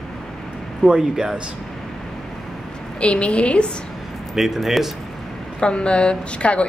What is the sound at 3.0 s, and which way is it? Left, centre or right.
Speech, left.